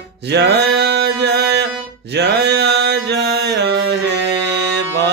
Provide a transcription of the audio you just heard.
जय जय जय जय हे।